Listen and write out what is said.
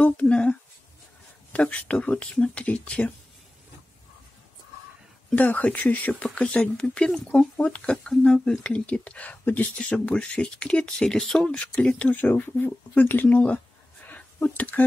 Удобная. Так что вот смотрите. Да, хочу еще показать бибинку. Вот как она выглядит. Вот здесь даже больше искрится, или солнышко ли это уже выглянуло. Вот такая.